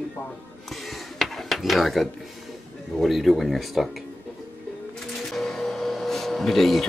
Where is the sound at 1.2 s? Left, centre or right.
Centre.